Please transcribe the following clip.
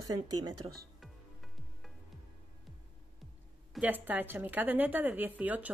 Centímetros. Ya está hecha mi cadeneta de 18